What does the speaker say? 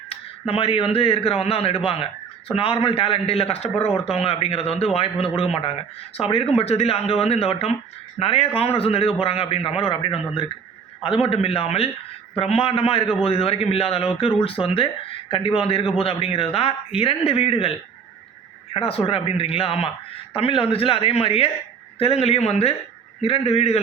இந்த மாதிரி வந்து இருக்கிறவங்க தான் வந்து எடுப்பாங்க. So normal talent இல்லை கஷ்டப்படுற ஒருத்தவங்க அப்படிங்கிறத வந்து வாய்ப்பு வந்து கொடுக்க மாட்டாங்க. ஸோ அப்படி இருக்கும் பட்சத்தில் அங்கே வந்து இந்த வட்டம் நிறைய காமனர்ஸ் வந்து எடுக்க போகிறாங்க அப்படின்ற மாதிரி ஒரு அப்டேட் வந்து வந்திருக்கு. அது மட்டும் இல்லாமல் பிரம்மாண்டமாக இருக்க போது, இது வரைக்கும் இல்லாத அளவுக்கு ரூல்ஸ் வந்து கண்டிப்பாக வந்து இருக்க போகுது அப்படிங்கிறது தான். இரண்டு வீடுகள் என்னடா சொல்கிற அப்படின்றீங்களா? ஆமாம், தமிழில் வந்துச்சுல அதே மாதிரியே தெலுங்குலேயும் வந்து இரண்டு வீடுகள்.